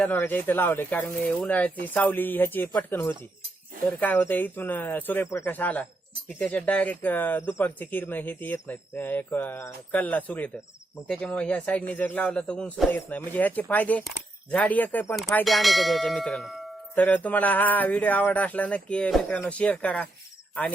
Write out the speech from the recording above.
जनावरांच्या इथं लावले, कारण हे उन्हाळ्याची सावली ह्याची पटकन होती. तर काय होतं, इथून सूर्यप्रकाश आला की त्याच्यात डायरेक्ट दुपारचे किरण हे ते येत नाहीत, एक कल्ला सूर्य येतं. मग त्याच्यामुळे ह्या साईडने जर लावला तर ऊन सुद्धा येत नाही. म्हणजे ह्याचे फायदे, झाड एक आहे पण फायदे अनेक आहेत ह्याच्या मित्रांनो. तर तुम्हाला हा व्हिडिओ आवडला असला नक्की मित्रांनो शेअर करा. आणि.